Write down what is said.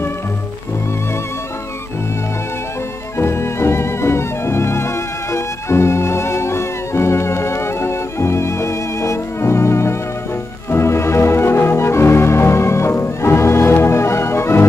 (no speech)